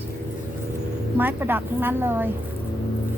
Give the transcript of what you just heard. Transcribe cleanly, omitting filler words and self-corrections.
ไม้ประดับทั้งนั้นเลย